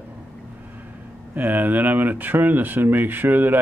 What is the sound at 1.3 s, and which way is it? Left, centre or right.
Speech, right.